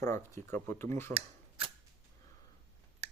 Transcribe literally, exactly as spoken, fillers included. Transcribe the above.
Практика, тому що.